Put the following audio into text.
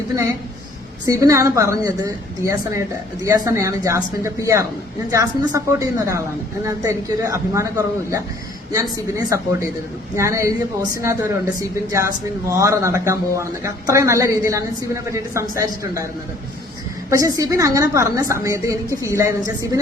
സിബിനാണ് പറഞ്ഞത് ദിയാസനയാണ് ജാസ്മിന്റെ PR എന്ന്. ഞാൻ ജാസ്മിനെ സപ്പോർട്ട് ചെയ്യുന്ന ഒരാളാണ്, അതിനകത്ത് എനിക്കൊരു അഭിമാനക്കുറവുമില്ല. ഞാൻ സിബിനെ സപ്പോർട്ട് ചെയ്തിരുന്നു. ഞാൻ എഴുതിയ പോസ്റ്റിനകത്ത് വരെയുണ്ട് സിബിൻ ജാസ്മിൻ വാർ നടക്കാൻ പോവാണെന്നൊക്കെ. അത്രയും നല്ല രീതിയിലാണ് സിബിനെ പറ്റിയിട്ട് സംസാരിച്ചിട്ടുണ്ടായിരുന്നത്. പക്ഷെ സിബിൻ അങ്ങനെ പറഞ്ഞ സമയത്ത് എനിക്ക് ഫീൽ ആയെന്ന് വെച്ചാൽ സിബിനെ